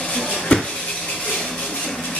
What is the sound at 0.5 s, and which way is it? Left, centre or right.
Dishes, left.